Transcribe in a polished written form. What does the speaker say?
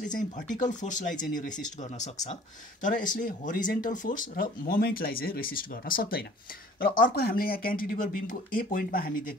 चाहिँ भर्टिकल फोर्सलाई चाहिँ नि रेसिस्ट गर्न सक्छ, तर यसले होरिजेन्टल फोर्स र मोमेन्टलाई चाहिँ रेसिस्ट गर्न सक्दैन। र अर्को हामीले यहाँ क्यान्टिलिभर बिमको ए पोइन्टमा हामी।